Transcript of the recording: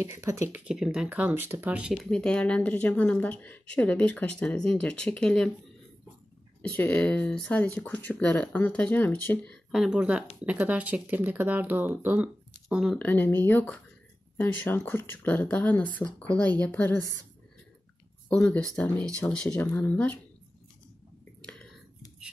Patiklik ipimden kalmıştı. Parça ipimi değerlendireceğim hanımlar. Şöyle birkaç tane zincir çekelim. Sadece kurtçukları anlatacağım için hani burada ne kadar çektim, ne kadar doldum onun önemi yok. Ben şu an kurtçukları daha nasıl kolay yaparız onu göstermeye çalışacağım hanımlar.